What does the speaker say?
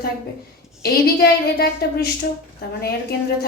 থাকবে। এই দিকে এটা একটা পৃষ্ঠ, তার মানে এর কেন্দ্রে।